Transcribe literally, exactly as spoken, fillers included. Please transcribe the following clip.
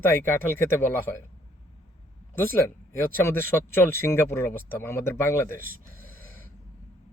তাই কাঁঠাল খেতে বলা হয়, বুঝলেন? এ হচ্ছে আমাদের সচ্ছল সিঙ্গাপুরের অবস্থা, আমাদের বাংলাদেশ।